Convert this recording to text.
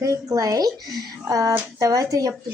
Клей. Давайте я.